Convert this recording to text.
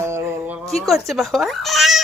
কি করছে বাবা?